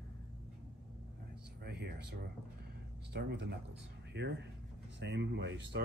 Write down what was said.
All right, so right here. So we're starting with the knuckles. Here, same way. Start.